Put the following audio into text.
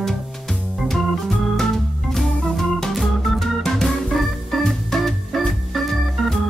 (no speech)